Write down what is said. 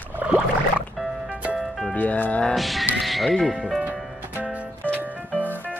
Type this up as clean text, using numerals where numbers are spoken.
로리야. 아이고.